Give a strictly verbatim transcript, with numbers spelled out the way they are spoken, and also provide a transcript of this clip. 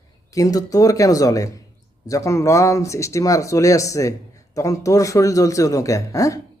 কিন্তু তোর কেন জ্বলে? যখন লঞ্চ স্টিমার চলে আসছে তখন তোর শরীর জ্বলছে লোকে, হ্যাঁ?